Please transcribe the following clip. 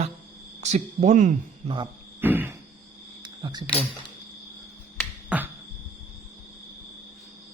หลัก10บนนะครับ หลัก10บน อ่ะ